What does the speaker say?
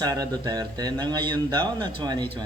Sara Duterte na ngayon daw na 2020.